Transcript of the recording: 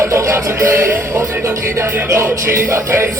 똑같은데 오늘도 기다려 너 집 앞에.